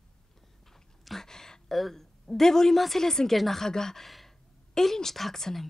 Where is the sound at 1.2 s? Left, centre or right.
Centre.